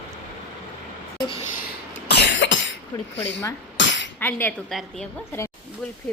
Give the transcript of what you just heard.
થોડી થોડીમાં હાલ ને તું તારતી બસ. ગુલ્ફી.